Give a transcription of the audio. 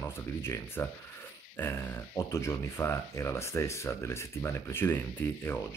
Nostra dirigenza 8 giorni fa era la stessa delle settimane precedenti e oggi.